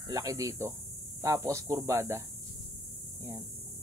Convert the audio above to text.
Laki dito. Tapos kurbada. Yan.